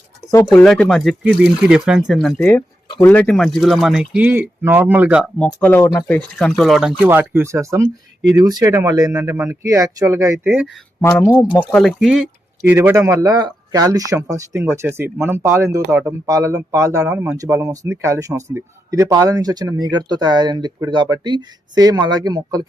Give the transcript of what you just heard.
So పుల్లటి మజ్జిగకి దీనికి difference ఏంటంటే, పుల్లటి మజ్జిగలో మనకి నార్మల్గా మొక్కలో ఉన్న పెస్ట్ కంట్రోల్ అవడానికి వాటికి యూస్ చేస్తాం. ఇది యూస్ చేయడం వల్ల ఏంటంటే మనకి యాక్చువల్గా అయితే మనము మొక్కలకి ఇది ఇవ్వడం వల్ల calcium first thing వచ్చేసి మనం పాలు ఎందుకు తాగటం, పాలు తాగడం వల్ల మంచి బలం వస్తుంది, కాల్షియం వస్తుంది. ఇది పాల నుంచి వచ్చిన మీగడతో తయారైన లిక్విడ్ కాబట్టి సేమ్ అలాగే మొక్కలకి.